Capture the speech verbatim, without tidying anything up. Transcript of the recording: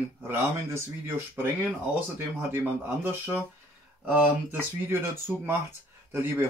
Rahmen des Videos sprengen. Außerdem hat jemand anders schon ähm, das Video dazu gemacht, der liebe